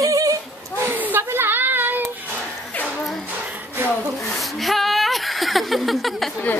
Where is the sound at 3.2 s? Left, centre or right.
Right.